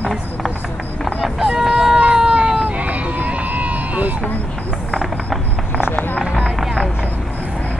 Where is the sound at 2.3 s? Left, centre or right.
Centre.